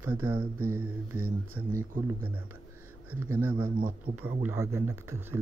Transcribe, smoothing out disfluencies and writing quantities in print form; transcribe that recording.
فده بنسميه كله جنابة. الجنابة المطلوب أول حاجة إنك تغسل.